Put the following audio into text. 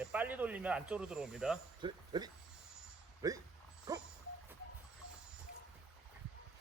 빨리 돌리면 안쪽으로 들어옵니다. Ready, ready, go!